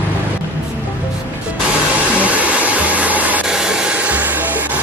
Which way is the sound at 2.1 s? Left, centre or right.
Centre.